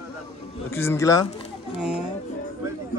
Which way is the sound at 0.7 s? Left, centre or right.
Centre.